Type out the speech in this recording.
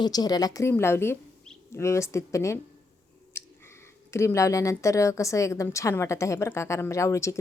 हे चेहऱ्याला क्रीम लावली व्यवस्थितपणे. क्रीम लावल्यानंतर कसं एकदम छान वाटत आहे बरं का, कारण माझ्या आवडीची.